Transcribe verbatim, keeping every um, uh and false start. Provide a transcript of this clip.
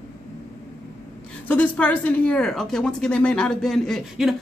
So this person here, okay, once again, they may not have been, you know,